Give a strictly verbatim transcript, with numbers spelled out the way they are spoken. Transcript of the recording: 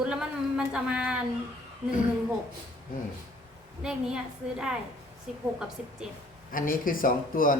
แล้วมันมันจะมาหนึ่งหนึ่งหก อืม เลขนี้อะซื้อได้สิบหกกับสิบเจ็ด อันนี้คือสองตัว